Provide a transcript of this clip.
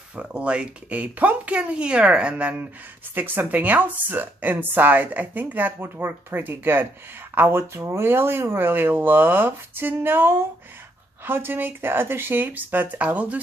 like a pumpkin here and then stick something else inside. I think that would work pretty good. I would really, really love to know how to make the other shapes, but I will do